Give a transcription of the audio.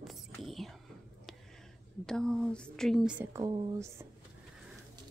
Let's see. Dolls, dreamsicles.